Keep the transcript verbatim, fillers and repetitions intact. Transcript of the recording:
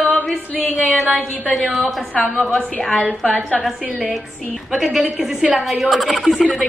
Obviously, ngayon nakikita nyo, kasama ko si Alpha tsaka si Lexi. Magkagalit kasi sila ngayon, kaya sila.